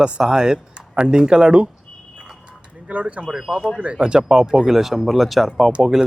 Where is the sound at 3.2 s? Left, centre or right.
Centre.